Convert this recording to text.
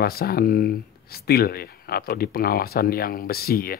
Pengelasan steel ya, atau di pengelasan yang besi ya.